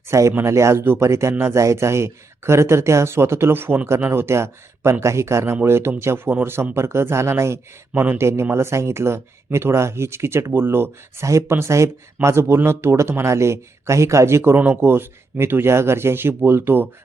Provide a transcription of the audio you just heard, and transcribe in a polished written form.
साहेब म्हणाले, आज दुपारी त्यांना जायचं आहे. खरं तर त्या स्वतः तुला फोन करणार होत्या, पण काही कारणामुळे तुमच्या फोनवर संपर्क झाला नाही, म्हणून त्यांनी मला सांगितलं. मी थोडा हिचकिचट बोललो, साहेब, पण साहेब माझं बोलणं तोडत म्हणाले, काही काळजी करू नकोस, मी तुझ्या घरच्यांशी बोलतो.